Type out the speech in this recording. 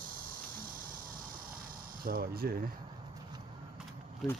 자, 이제 거의.